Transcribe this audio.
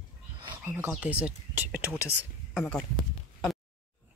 Oh my god, there's a tortoise. Oh my god.